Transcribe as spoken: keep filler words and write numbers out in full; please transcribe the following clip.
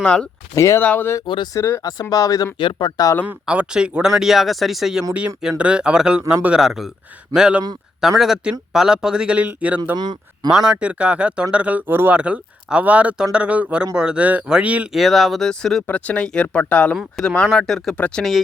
ஆனால் ஏதாவது ஒரு சிறு அசம்பாவிதம் ஏற்பட்டாலும் அவற்றை உடனடியாக சரி செய்ய முடியும் என்று அவர்கள் நம்புகிறார்கள். மேலும் தமிழகத்தின் பல பகுதிகளில் இருந்தும் மாநாட்டிற்காக தொண்டர்கள் வருவார்கள். அவ்வாறு தொண்டர்கள் வரும்பொழுது வழியில் ஏதாவது சிறு பிரச்சனை ஏற்பட்டாலும் இது மாநாட்டிற்கு பிரச்சனையை.